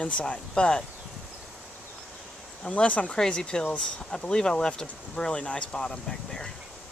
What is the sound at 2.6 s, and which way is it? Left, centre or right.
Speech, left.